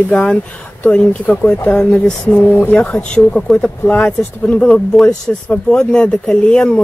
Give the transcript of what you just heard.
Кардиган тоненький какой-то на весну. Я хочу какое-то платье, чтобы оно было больше свободное, до колен.